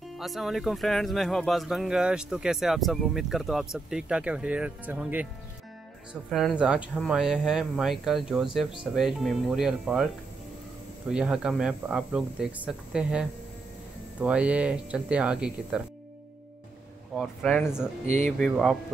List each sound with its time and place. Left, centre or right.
0.2 s speech: centre
6.3 s speech: centre
11.1 s speech: centre
17.1 s speech: centre
18.0 s speech: right
18.4 s speech: centre